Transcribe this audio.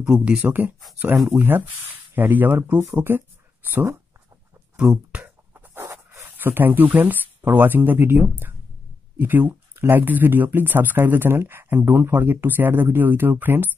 Prove this. Okay, so and we have, here is our proof. Okay, so proved. So thank you friends for watching the video. If you like this video, please subscribe the channel and don't forget to share the video with your friends.